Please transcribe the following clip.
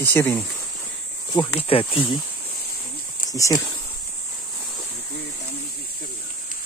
Sisir ini. Wah, ini dadi sisir.